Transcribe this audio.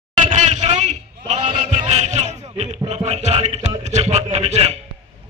దేశం భారతదేశం. ఇది ప్రపంచానికి చాటి చెప్పదగిన విషయం.